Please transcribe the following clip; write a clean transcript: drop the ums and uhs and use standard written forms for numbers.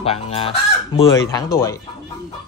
Khoảng 10 tháng tuổi.